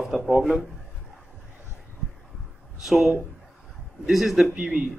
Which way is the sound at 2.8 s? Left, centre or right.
Centre.